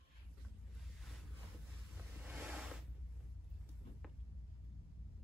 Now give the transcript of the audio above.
(no speech)